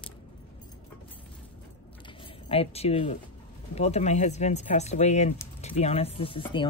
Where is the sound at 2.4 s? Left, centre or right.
Centre.